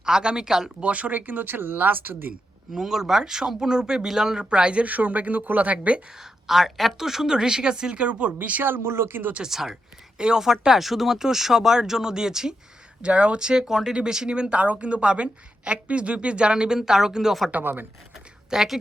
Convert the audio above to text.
আগামীকাল বছরে কিন্তু হচ্ছে লাস্ট দিন মঙ্গলবার, সম্পূর্ণরূপে বিলাল প্রাইজের শোরুমটা কিন্তু খোলা থাকবে। আর এত সুন্দর ঋষিকা সিল্কের উপর বিশাল মূল্য কিন্তু হচ্ছে ছাড়। এই অফারটা শুধুমাত্র সবার জন্য দিয়েছি, যারা হচ্ছে কোয়ান্টিটি বেশি নেবেন তারাও কিন্তু পাবেন, এক পিস দুই পিস যারা নেবেন তারাও কিন্তু অফারটা পাবেন। তো এক এক।